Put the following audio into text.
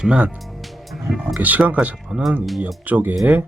이렇게 시간 가샤폰은 이 옆쪽에.